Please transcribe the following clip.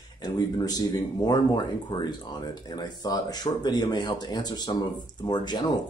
And we've been receiving more and more inquiries on it, and I thought a short video may help to answer some of the more general